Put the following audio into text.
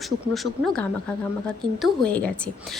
শুকনো শুকনো গামাখা গামাখা কিন্তু হয়ে গেছে।